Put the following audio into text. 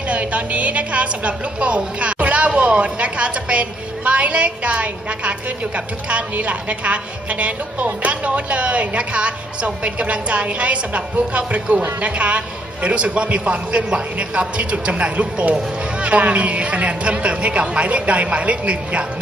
เลยตอนนี้นะคะสำหรับลูกโป่งค่ะคูล่าโหวตนะคะจะเป็นหมายเลขใดนะคะ ขึ้นอยู่กับทุกท่านนี้แหละนะคะ คะแนนลูกโป่งด้านโน้นเลยนะคะ ส่งเป็นกำลังใจให้สำหรับผู้เข้าประกวดนะคะ รู้สึกว่ามีความเคลื่อนไหวนะครับที่จุดจำหน่ายลูกโป่งต้องมีคะแนนเพิ่มเติมให้กับหมายเลขใดหมายเลขหนึ่งอย่าง